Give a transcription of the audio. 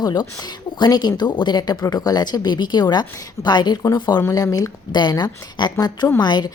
হলো ওখানে কিন্তু ওদের একটা প্রোটোকল আছে, বেবিকে ওরা বাইরের কোনো ফর্মুলা মিল্ক দেয় না, একমাত্র মায়ের।